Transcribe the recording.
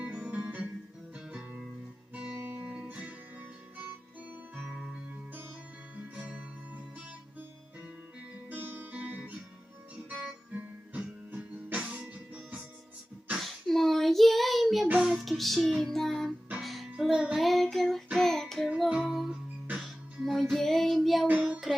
Моє ім'я Батьківщина, лелеке легке крило, моє ім'я Україна.